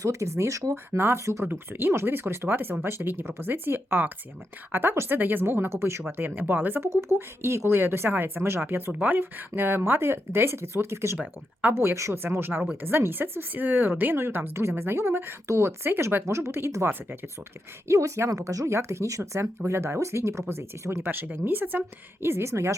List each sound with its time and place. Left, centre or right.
0.0 s speech: right
0.9 s speech: right
1.5 s speech: right
6.8 s speech: right
14.9 s speech: right
17.8 s speech: right